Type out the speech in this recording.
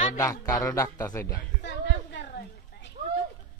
কারো ডাকতাছে এটা।